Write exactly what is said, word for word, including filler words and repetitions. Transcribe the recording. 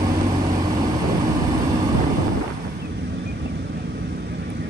(no speech)